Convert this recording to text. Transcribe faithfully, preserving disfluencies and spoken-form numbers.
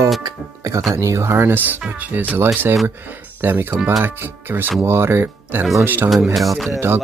I got that new harness, which is a lifesaver. Then we come back, give her some water, then lunchtime, head off to the dog.